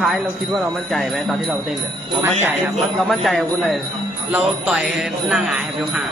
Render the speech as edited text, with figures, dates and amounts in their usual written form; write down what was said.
ท้ายเราคิดว่าเรามั่นใจไหมตอนที่เราเต้นเนี่ยเรามั่นใจครับเรามั่นใจอาวุธอะไร เราต่อยหน้าหงายครับยกห้า